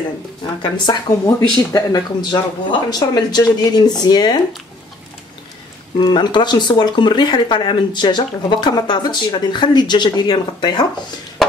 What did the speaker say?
كنصحكم وبشدة انكم تجربوها. كنشرمل الدجاجة ديالي مزيان، ما نقدرش نصور لكم الريحة اللي طالعه من الدجاجة، باقا ما طابتش. غادي نخلي الدجاجة ديالي نغطيها.